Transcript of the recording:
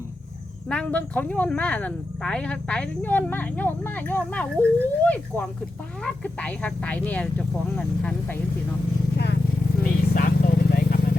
นั่งเบิ่งเขาโยนมานั่นตายคักตายโยนมาโยนมาโยนมาโอ้ยกวางขึ้นปาดคือตายคักตายเนี่ยเจ้าของมันหันไปจังซี่เนาะ ค่ะ ตีสามโตเป็นไรครับมาด